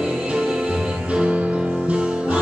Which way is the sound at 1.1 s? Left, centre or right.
Right.